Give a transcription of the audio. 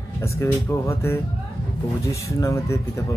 আজকের এই প্রভাতে প্রভু যিশুর নামেতে পিতা।